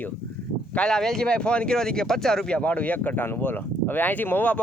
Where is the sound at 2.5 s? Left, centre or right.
Centre.